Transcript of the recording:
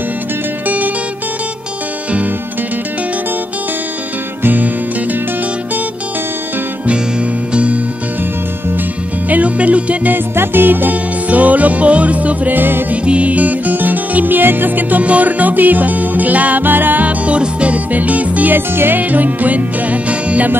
El hombre lucha en esta vida solo por sobrevivir, y mientras que en tu amor no viva, clamará por ser feliz. Y es que no encuentra la